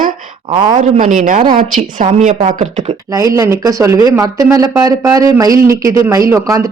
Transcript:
6 மணி நேரம் ஆச்சு சாமியை பாக்குறதுக்கு. லைன்ல நிக்க சொல்லவே மரத்து மேல பாரு பாரு மயில் நிக்குது, மயில் உட்காந்து.